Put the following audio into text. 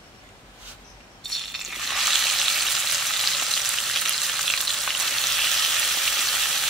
(no speech)